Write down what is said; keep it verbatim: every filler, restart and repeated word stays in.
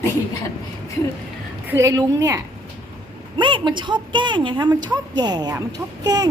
ตีกัน คือคือไอ้ลุงเนี่ย เมฆมันชอบแกล้งไงคะมันชอบแหย่อะมันชอบแกล้ง